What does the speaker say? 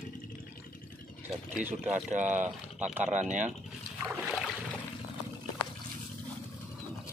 Jadi sudah ada takarannya.